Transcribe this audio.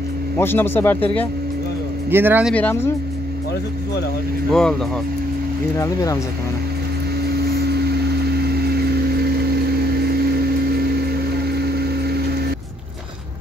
Mashina bo'lsa barterga? Yo'q, yo'q. Generalni beramizmi? Xolos o'tkazib oladi, hozir. Bo'ldi, hop. Generalni beramiz ekan mana.